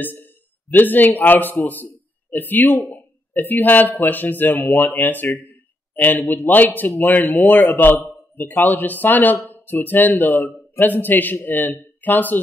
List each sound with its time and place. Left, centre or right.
0.0 s speech: left